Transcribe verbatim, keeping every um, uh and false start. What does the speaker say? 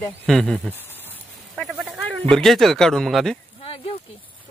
हम्म, हम्म, हम्म. पटापटा काढून. बरं, घ्यायचं का काढून मग आधी? हा, घेऊ की.